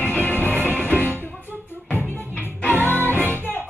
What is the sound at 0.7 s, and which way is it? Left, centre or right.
Music, right.